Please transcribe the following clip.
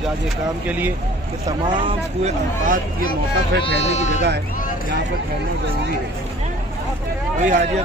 हुज्जाज काम के लिए कि तमाम पूरे अरफात ये मौक़फ़ है, ठहरने की जगह है, यहाँ पर ठहरना ज़रूरी है। वही हाजी।